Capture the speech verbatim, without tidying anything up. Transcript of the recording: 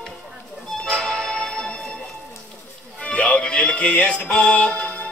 Jak wielki jest Bóg.